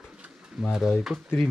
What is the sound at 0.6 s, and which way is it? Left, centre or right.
Speech, centre.